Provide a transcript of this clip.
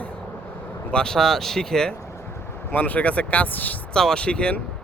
ভাষা শিখে মানুষের কাছে কাজ চাওয়া শিখেন।